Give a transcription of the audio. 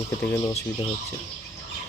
খেতে গেলে অসুবিধা হচ্ছে।